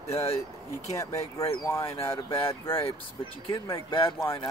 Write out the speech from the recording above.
You can't make great wine out of bad grapes, but you can make bad wine